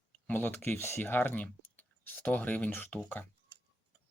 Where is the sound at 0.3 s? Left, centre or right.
Left.